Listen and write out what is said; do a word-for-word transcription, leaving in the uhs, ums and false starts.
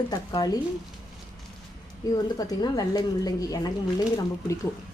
தக்காளி. இது வந்து பார்த்திங்கன்னா வெள்ளை முள்ளங்கி. எனக்கு முள்ளங்கி ரொம்ப பிடிக்கும்.